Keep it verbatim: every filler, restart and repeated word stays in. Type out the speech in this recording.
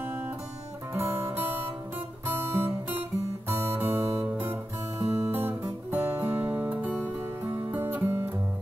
(no speech)